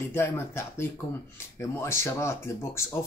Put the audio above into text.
دائما تعطيكم مؤشرات ل box.